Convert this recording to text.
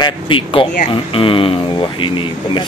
Red Peacock. Iya. Wah, ini pemirsa.